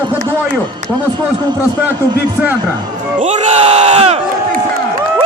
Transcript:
Ходою по Московському проспекту в бік центра. Ура!